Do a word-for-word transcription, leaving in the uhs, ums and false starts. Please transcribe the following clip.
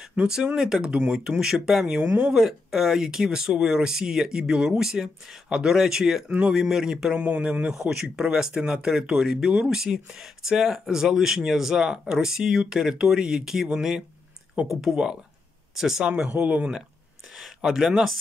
Ну, це вони так думають, тому що певні умови, які висовує Росія і Білорусія, а, до речі, нові мирні перемовини вони хочуть провести на території Білорусі, це залишення за Росією територій, які вони окупували. Це саме головне. А для нас